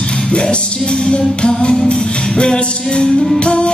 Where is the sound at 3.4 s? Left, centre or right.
Left.